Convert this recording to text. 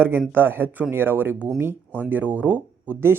ಗಿಂತ ಹೆಚ್ಚು ನೀರಾವರಿ ಭೂಮಿ ಹೊಂದಿರುವವರು. ಉದ್ದೇಶ.